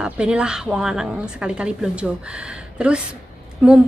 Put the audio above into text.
Benilah wong lanang sekali-kali blonjo. Terus.